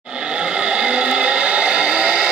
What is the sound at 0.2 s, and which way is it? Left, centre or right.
Vehicle, right.